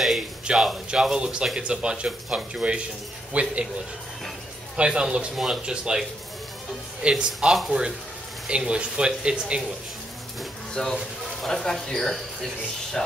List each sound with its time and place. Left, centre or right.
0.5 s speech: centre
4.7 s speech: centre
7.3 s speech: centre
8.5 s speech: centre
10.7 s speech: centre